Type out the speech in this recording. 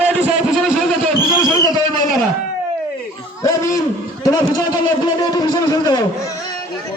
একটু পিছনে সরে যেতে হবে, পিছনে সরে যেতে হবে মহিলারা। এ মিম, তোমার পিছনে তো লোকগুলো নিয়ে একটু পিছনে সরে যাও।